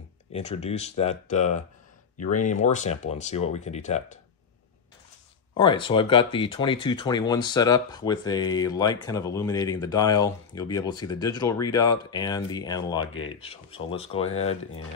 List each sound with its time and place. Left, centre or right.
0.3 s speech: centre
5.6 s speech: centre
14.2 s speech: left